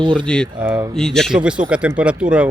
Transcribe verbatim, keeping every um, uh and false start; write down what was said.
Норді. А, інші. Якщо висока температура,